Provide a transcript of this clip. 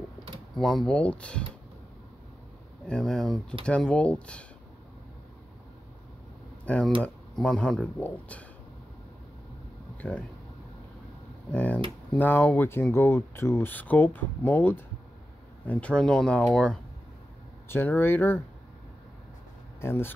1 volt, and then to 10 volt, and 100 volt. Okay, and now we can go to scope mode and turn on our generator, and the